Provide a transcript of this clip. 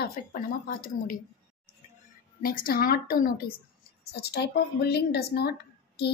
Affect பண்ணாமல் பார்த்துக்க முடியும். Next, hard to notice. Such type of bullying does not.